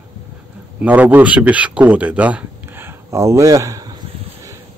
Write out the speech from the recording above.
Наробив собі шкоди, да? Але.